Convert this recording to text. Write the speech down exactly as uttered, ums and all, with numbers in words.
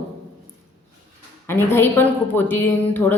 आणि घाई पण खूप होती थोडं.